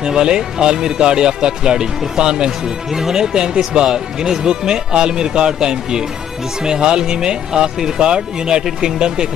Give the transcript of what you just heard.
वाले आलमी रिकॉर्ड याफ्ता खिलाड़ी इरफान महसूद, जिन्होंने 33 बार गिनीज बुक में आलमी रिकॉर्ड कायम किए, जिसमें हाल ही में आखिरी record United kingdom के।